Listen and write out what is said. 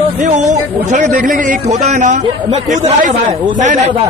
नहीं, वो उछल के देखने के एक होता है ना। मैं कूद रहा था भाई, वो नहीं।